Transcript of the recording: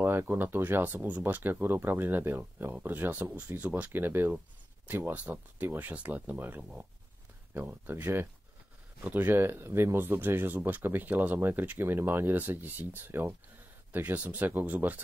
Jako na to, že já jsem u zubařky jako doopravdy nebyl, jo, protože já jsem u svý zubařky nebyl, ty vole, snad, ty vole, 6 let nebo jak dlouho, jo, takže, protože vím moc dobře, že zubařka by chtěla za moje krčky minimálně 10 000, jo, takže jsem se jako k zubařce